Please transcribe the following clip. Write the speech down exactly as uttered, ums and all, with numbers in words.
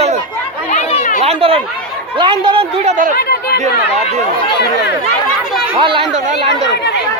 Line ধরেন, line ধরেন, দুইটা ধরেন, দিয়ে না, দিয়ে না, হ্যাঁ লাইন ধরেন, লাইন ধরেন।